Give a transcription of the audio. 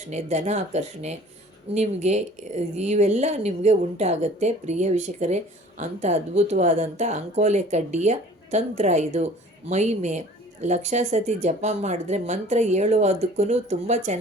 ಧನ ಆಕರ್ಷಣೆ ನಿಮಗೆ ಇವೆಲ್ಲ ನಿಮಗೆ ಉಂಟಾಗುತ್ತೆ ಪ್ರಿಯ ವೀಕ್ಷಕರೇ. ಅಂಥ ಅದ್ಭುತವಾದಂಥ ಅಂಕೋಲೆ ಕಡ್ಡಿಯ ತಂತ್ರ ಇದು, ಮಹಿಮೆ. ಲಕ್ಷ ಸತಿ ಜಪ ಮಾಡಿದ್ರೆ ಮಂತ್ರ ಹೇಳುವುದಕ್ಕೂ ತುಂಬ ಚೆನ್ನಾಗಿ.